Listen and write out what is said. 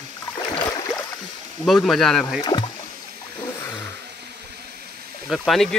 बहुत मज़ा आ रहा है भाई। अगर पानी गिर।